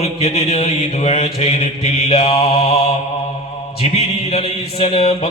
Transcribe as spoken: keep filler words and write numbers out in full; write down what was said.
ക്കെതിരായി ദുആ ചെയ്തിട്ടില്ല. ജിബ്രീൽ അലൈഹിസ്സലാം.